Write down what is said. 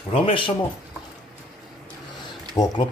Promešamo, poklopimo.